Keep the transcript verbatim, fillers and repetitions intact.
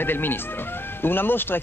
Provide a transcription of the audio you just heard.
Del ministro. Una mostra.